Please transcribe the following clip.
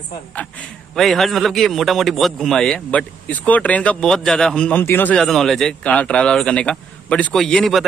भाई हर्ष मतलब कि मोटा मोटी बहुत घुमा है, बट इसको ट्रेन का बहुत ज्यादा, हम तीनों से ज्यादा नॉलेज है कहाँ ट्रैवल करने का, बट इसको ये नहीं पता।